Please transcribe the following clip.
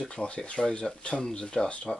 Cloth, it throws up tons of dust. I